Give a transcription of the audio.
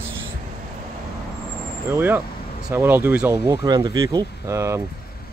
Earlier. So what I'll do is I'll walk around the vehicle.